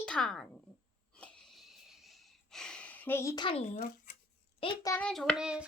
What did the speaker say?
2탄. 네, 2탄이에요. 일단은 저번에.